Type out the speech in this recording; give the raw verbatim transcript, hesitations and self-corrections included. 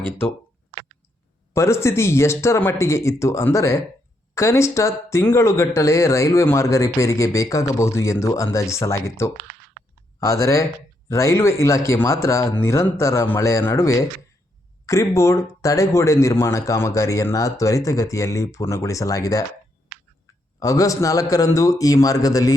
ಆಗಿತ್ತು. ಪರಿಸ್ಥಿತಿ ಎಷ್ಟರ ಮಟ್ಟಿಗೆ ಇತ್ತು ಅಂದರೆ ಕನಿಷ್ಠ ತಿಂಗಳುಗಟ್ಟಲೆ ರೈಲ್ವೆ ಮಾರ್ಗ ರಿಪೇರಿಗೆ ಬೇಕಾಗಬಹುದು ಎಂದು ಅಂದಾಜಿಸಲಾಗಿತ್ತು. ಆದರೆ ರೈಲ್ವೆ ಇಲಾಖೆ ಮಾತ್ರ ನಿರಂತರ ಮಳೆಯ ನಡುವೆ ಕ್ರಿಬ್ಬೋರ್ಡ್ ತಡೆಗೋಡೆ ನಿರ್ಮಾಣ ಕಾಮಗಾರಿಯನ್ನು ತ್ವರಿತಗತಿಯಲ್ಲಿ ಪೂರ್ಣಗೊಳಿಸಲಾಗಿದೆ. ಆಗಸ್ಟ್ ನಾಲ್ಕರಂದು ಈ ಮಾರ್ಗದಲ್ಲಿ.